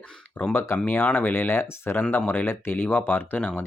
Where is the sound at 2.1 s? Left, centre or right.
Left.